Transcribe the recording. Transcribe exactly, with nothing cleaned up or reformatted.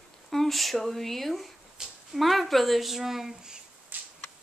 I'll show you my brother's room.